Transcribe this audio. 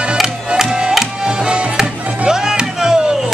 (no speech)